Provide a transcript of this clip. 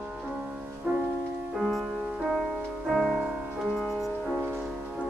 (no speech)